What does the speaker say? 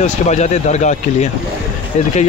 उसके बाद जाते हैं दरगाह के लिए। ये देखिए।